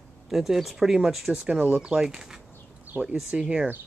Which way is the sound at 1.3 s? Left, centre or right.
Right.